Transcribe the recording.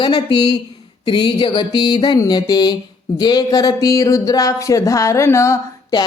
गणती त्रिजगती धन्यते. जे करती रुद्राक्ष धारण. त्या.